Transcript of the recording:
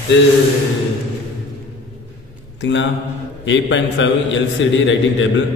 இது பார்த்தீங்களா 8.5 LCD writing table.